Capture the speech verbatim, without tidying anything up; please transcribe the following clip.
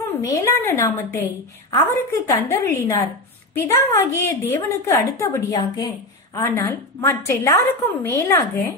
மேலான நாமத்தை அவருக்கு தந்தருளினார், பிதாவாகிய தேவனுக்கு அடுத்தபடியாக. ஆனால் மற்றெல்லாருக்கும் மேலாக.